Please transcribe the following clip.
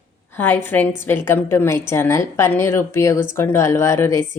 Hi friends, welcome to my channel. Paneer ಉಪಯೋಗಿಸ್ಕೊಂಡು ಹಲವಾರು recipe.